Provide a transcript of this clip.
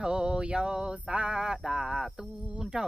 Yau xav dam tub nraug.